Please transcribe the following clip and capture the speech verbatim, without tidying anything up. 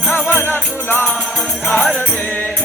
नमन तुला शारदे.